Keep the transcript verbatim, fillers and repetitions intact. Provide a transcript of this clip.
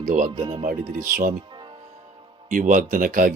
ಎಂದು ವಾಗ್ದಾನ ಮಾಡಿದಿರಿ ಸ್ವಾಮಿ. ಈ ವಾಗ್ದಾನಕ್ಕಾಗಿ.